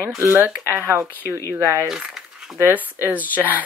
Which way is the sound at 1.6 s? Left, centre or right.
Right.